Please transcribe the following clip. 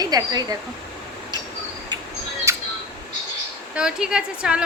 এই দেখো, এই দেখো। তো ঠিক আছে, চলো।